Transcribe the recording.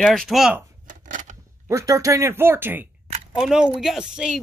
There's 12. We're 13 and 14. Oh no, we gotta save.